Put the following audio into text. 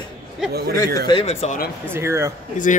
What a hero. The payments on him. He's a hero. He's a hero.